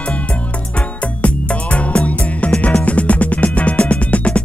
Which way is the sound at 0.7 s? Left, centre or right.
Left.